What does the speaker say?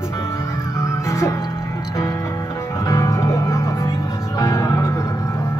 なんかツイートでちらっと流れてたけどさ。